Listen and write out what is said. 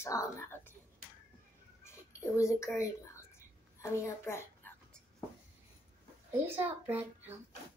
Saw a mountain. It was a gray mountain. I mean a black mountain. We saw a black mountain.